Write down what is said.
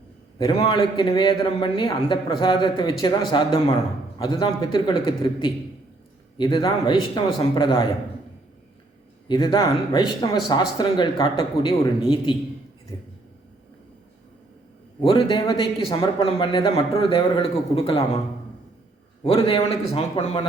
பெருமாளுக்கு நிவேதனம் பண்ணி அந்த பிரசாதத்தை வச்சு தான் சாத்தம் பண்ணணும். அதுதான் பித்திருக்களுக்கு திருப்தி. இதுதான் வைஷ்ணவ சம்பிரதாயம். இதுதான் வைஷ்ணவ சாஸ்திரங்கள் காட்டக்கூடிய ஒரு நீதி. இது ஒரு தேவதைக்கு சமர்ப்பணம் பண்ணதை மற்றொரு தேவர்களுக்கு கொடுக்கலாமா? ஒரு தேவனுக்கு சமர்ப்பணம் பண்ண.